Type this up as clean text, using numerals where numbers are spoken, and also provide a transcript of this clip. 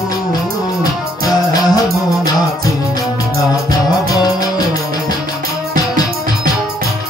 কেমন আছে রাধা।